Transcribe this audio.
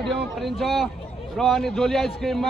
पारिन्छ र अनि जोली आइसक्रिममा।